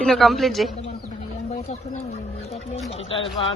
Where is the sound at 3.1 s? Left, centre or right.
Left.